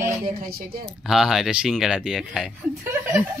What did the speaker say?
হ্যাঁ হ্যাঁ, এটা সিঙ্গারা দিয়ে খায়।